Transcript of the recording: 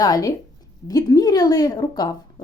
Далі відміряли рукав.